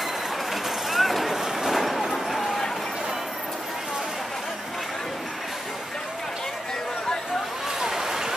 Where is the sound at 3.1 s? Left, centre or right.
Centre.